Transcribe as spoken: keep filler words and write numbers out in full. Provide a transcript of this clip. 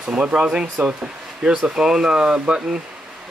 Some web browsing. So here's the phone uh, button.